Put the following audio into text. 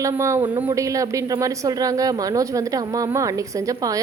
இல்லைம்மா ஒன்றும் முடியல அப்படின்ற மாதிரி சொல்கிறாங்க. மனோஜ் வந்துட்டு அம்மா அம்மா அன்னைக்கு செஞ்ச பாயாசம்.